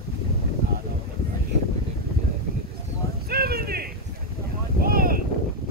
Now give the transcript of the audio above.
70. 1.